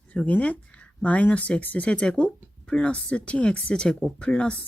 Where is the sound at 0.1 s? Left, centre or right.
Centre.